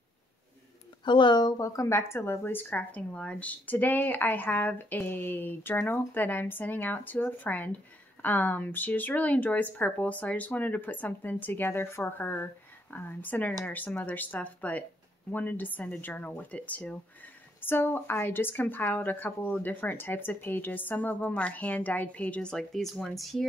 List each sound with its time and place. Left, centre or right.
1.6 s a woman's voice: left; by 22.7 s centre
22.7 s speech: centre